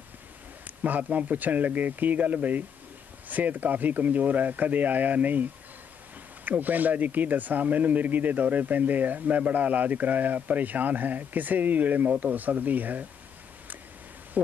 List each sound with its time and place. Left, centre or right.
0.7 s speech: right
14.3 s speech: right